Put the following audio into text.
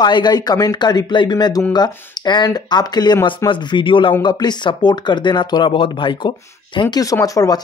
आएगा ही, कमेंट का रिप्लाई भी मैं दूंगा एंड आपके लिए मस्त मस्त वीडियो लाऊंगा। प्लीज़ सपोर्ट कर देना थोड़ा बहुत भाई को। Thank you so much for watching.